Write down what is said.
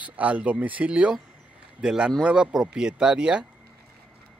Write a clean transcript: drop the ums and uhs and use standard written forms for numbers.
Al domicilio de la nueva propietaria.